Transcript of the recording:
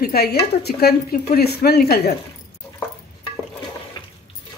पिकाइए तो चिकन की पूरी स्मेल निकल जाती।